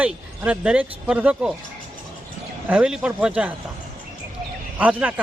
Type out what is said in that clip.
અને દરેક સ્પર્ધકો હવેલી પર પહોંચ્યા હતા. આજના.